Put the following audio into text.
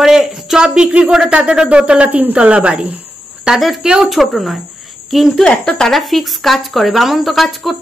পরে চপ বিক্রি করে তাদেরও দোতলা তিনতলা বাড়ি, তাদের কেউ ছোট নয়, কিন্তু একটা তারা ফিক্স কাজ করে। বামন তো কাজ করতে।